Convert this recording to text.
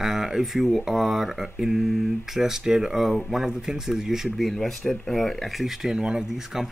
If you are interested, one of the things is you should be invested at least in one of these companies.